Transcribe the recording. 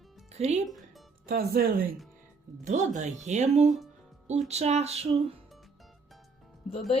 Кріп та зелень додаємо у чашу. Додаємо.